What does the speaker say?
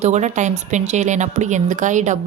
కూడా time spend చేయలేనప్పుడు ఎందుకా ఈ డబ్బు?